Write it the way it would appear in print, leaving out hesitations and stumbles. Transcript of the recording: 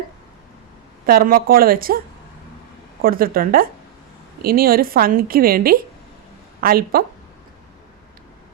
Thermocol വെച്ച് കൊടുത്തിട്ടുണ്ട്. ഇനി ഒരു ഭംഗിക്ക് വേണ്ടി അല്പം.